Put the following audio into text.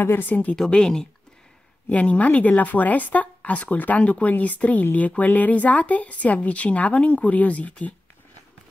Aver sentito bene. Gli animali della foresta, ascoltando quegli strilli e quelle risate, si avvicinavano incuriositi.